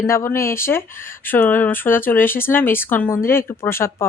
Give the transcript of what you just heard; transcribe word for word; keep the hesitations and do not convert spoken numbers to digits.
বৃন্দাবনে এসে সোজা চলে এসেছিলাম ইস্কন মন্দিরে একটু প্রসাদ পাওয়া।